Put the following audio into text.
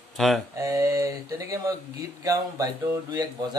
হয়। তেনেকে মই গীত গাওঁ, বাদ্য দুই এক বজাওঁ।